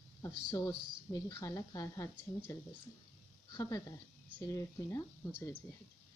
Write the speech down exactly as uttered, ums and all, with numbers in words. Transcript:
अफसोस, मेरी खाला कार हादसे में चल बसी। खबरदार, सिगरेट पीना मुज़िर सेहत।